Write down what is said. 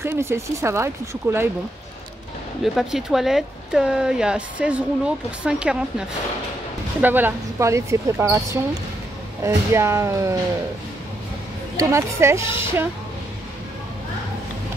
Mais celle-ci, ça va, et puis le chocolat est bon. Le papier toilette, il y a 16 rouleaux pour 5,49. Et ben voilà, je vous parlais de ces préparations. Il y a tomates sèches.